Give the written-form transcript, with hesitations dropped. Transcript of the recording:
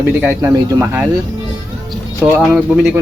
Nabili kahit na medyo mahal. So ang bumili ko